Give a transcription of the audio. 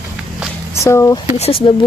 So, this is the